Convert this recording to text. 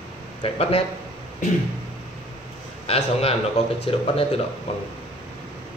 Cái bắt nét A6000 nó có cái chế độ bắt nét tự động bằng.